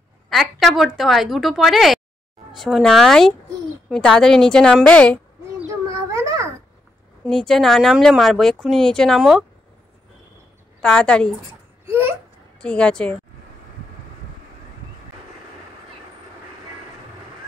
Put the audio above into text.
একটা পড়তে হয়, দুটো পরে। সোনাই, তুমি তাড়াতাড়ি নিচে নামবে? নিচে না নামলে মারবো, এক্ষুনি নিচে নামো তাড়াতাড়ি। ঠিক আছে।